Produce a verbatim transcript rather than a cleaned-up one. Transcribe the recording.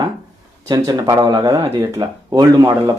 చిన్న చిన్న పడవలా కదా అది, ఇట్లా ఓల్డ్ మోడల్లో.